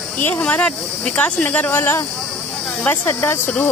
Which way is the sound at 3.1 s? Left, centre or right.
Left.